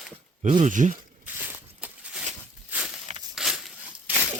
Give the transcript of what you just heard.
왜 그러지?